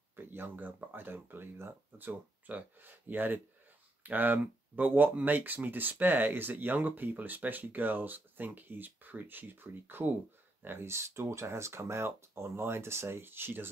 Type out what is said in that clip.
A bit younger, but I don't believe that at all. So he added, but what makes me despair is that younger people, especially girls, think she's pretty cool. Now, his daughter has come out online to say she doesn't.